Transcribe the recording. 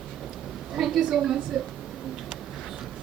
Thank you so much, sir.